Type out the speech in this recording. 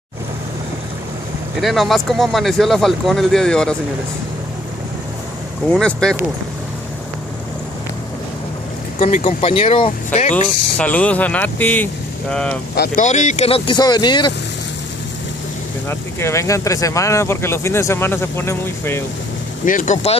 Miren nomás cómo amaneció la Falcón el día de ahora, señores. Con un espejo. Con mi compañero Tex. Saludos a Nati. A Tori, que no quiso venir. Que Nati, que venga entre semanas, porque los fines de semana se pone muy feo. Ni el compadre.